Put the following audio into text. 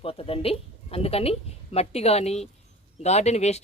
పోతుందండి. అందుకని మట్టి కానీ గార్డెన్ వేస్ట్.